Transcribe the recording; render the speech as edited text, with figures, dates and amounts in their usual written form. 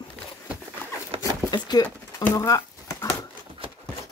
Est-ce que on aura...